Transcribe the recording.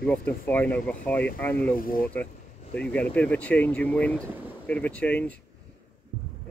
You often find over high and low water that you get a bit of a change in wind, a bit of a change.